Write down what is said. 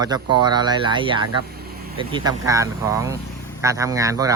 จกเราหลาย ๆ อย่างครับ เป็นที่ทำการของการทำงานพวกเรา